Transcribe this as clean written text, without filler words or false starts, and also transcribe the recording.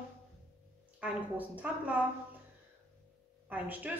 Einen großen Tumbler, einen Stößel.